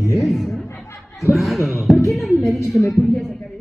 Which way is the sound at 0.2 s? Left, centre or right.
Centre.